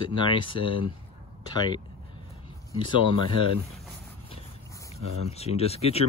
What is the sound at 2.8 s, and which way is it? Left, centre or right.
Speech, centre.